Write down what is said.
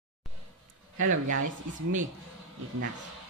Hello guys, it's me, Ignacio.